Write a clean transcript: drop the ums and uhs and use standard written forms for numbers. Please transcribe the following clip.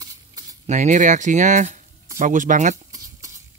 Nah, ini reaksinya bagus banget.